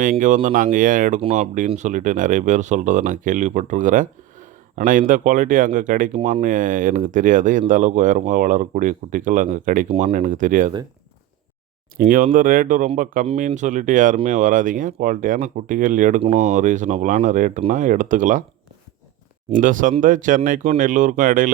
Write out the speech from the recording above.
இங்கே வந்து நாங்கள் ஏன் எடுக்கணும் அப்படின்னு சொல்லிட்டு நிறைய பேர் சொல்கிறத நான் கேள்விப்பட்டிருக்கிறேன். ஆனால் இந்த குவாலிட்டி அங்கே கிடைக்குமான்னு எனக்கு தெரியாது. இந்த அளவுக்கு உயரமாக வளரக்கூடிய குட்டிகள் அங்கே கிடைக்குமான்னு எனக்கு தெரியாது. இங்கே வந்து ரேட்டு ரொம்ப கம்மின்னு சொல்லிட்டு யாருமே வராதிங்க. குவாலிட்டியான குட்டிகள் எடுக்கணும், ரீசனபுளான ரேட்டுனா எடுத்துக்கலாம். இந்த சந்தை சென்னைக்கும் நெல்லூருக்கும் இடையில.